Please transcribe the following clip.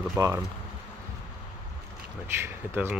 The bottom, which it doesn't